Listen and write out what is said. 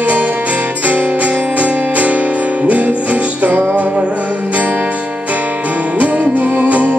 With the stars. Ooh.